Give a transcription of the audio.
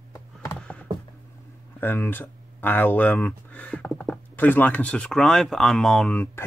And I'll please like and subscribe. I'm on